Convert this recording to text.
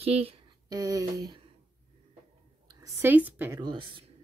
Aqui, 6 pérolas.